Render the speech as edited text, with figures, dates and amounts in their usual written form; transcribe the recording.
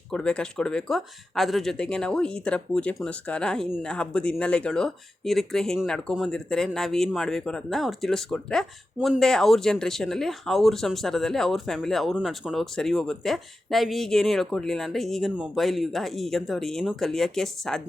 ಕೊಡಬೇಕಷ್ಟು ಕೊಡಬೇಕು. ಅದ್ರ ಜೊತೆಗೆ ನಾವು ಈ ಥರ ಪೂಜೆ ಪುನಸ್ಕಾರ, ಇನ್ನು ಹಬ್ಬದ ಹಿನ್ನೆಲೆಗಳು, ಹಿರೀಕ್ರು ಹೆಂಗೆ ನಡ್ಕೊಂಬಂದಿರ್ತಾರೆ, ನಾವೇನು ಮಾಡಬೇಕು ಅನ್ನೋದನ್ನ ಅವ್ರು ತಿಳಿಸ್ಕೊಟ್ರೆ ಮುಂದೆ ಅವ್ರ ಜನ್ರೇಷನಲ್ಲಿ, ಅವ್ರ ಸಂಸಾರದಲ್ಲಿ, ಅವ್ರ ಫ್ಯಾಮಿಲಿ ಅವರು ನಡ್ಸ್ಕೊಂಡು ಹೋಗೋಕೆ ಸರಿ ಹೋಗುತ್ತೆ. ನಾವು ಈಗೇನು ಹೇಳ್ಕೊಡ್ಲಿಲ್ಲ ಅಂದರೆ ಈಗಿನ ಮೊಬೈಲ್ ಯುಗ, ಈಗಂತೂ ಅವ್ರು ಏನೂ ಕಲಿಯೋಕ್ಕೆ ಸಾಧ್ಯ.